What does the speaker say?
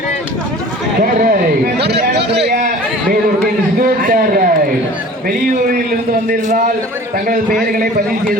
Third raid. விளையாடக்கூடிய Melur கிங்ஸ்க்கு third right. வெளியூரில் இருந்து வந்திருந்தால் தங்களது பெயர்களை பதிவு செய்து.